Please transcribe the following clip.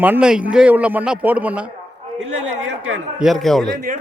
மண் இங்கே உள்ள மண்ணா போடு மண்ணா? இல்லை இல்லை, இயற்கையான. இயற்கையாக உள்ளது.